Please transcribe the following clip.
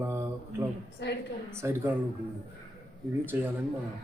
అట్లా సైడ్ కాలువలు ఇవి చేయాలని మా.